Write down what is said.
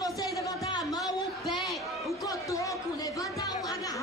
Vocês levantar a mão, o pé, o cotoco, levanta a garrafa.